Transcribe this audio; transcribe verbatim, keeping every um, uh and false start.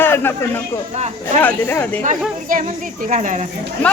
नको नको, राहू दे, राहू दे. घालायला.